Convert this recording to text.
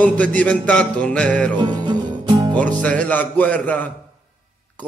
È diventato nero, forse la guerra.